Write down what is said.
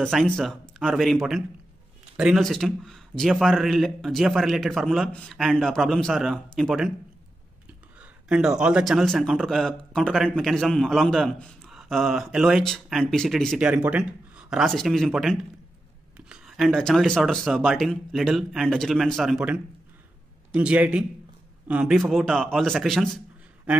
Signs are very important. Renal system, GFR related formula and problems are important. And all the channels and countercurrent mechanism along the LOH and PCT, DCT are important. RAS system is important. And channel disorders, Bartin, Liddle and Gitelman's are important. In GIT, brief about all the secretions. And